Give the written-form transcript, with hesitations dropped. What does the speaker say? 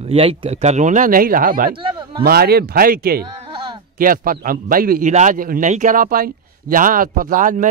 यही कोरोना नहीं रहा भाई, मतलब मारे भय के अस्पताल भाई इलाज नहीं करा पाए, जहाँ अस्पताल में।